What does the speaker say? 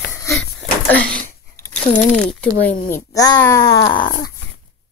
동현이 유튜버입니다.